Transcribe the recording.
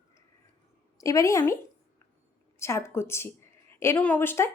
এবারেই আমি সার্ভ করছি। এরম অবস্থায়।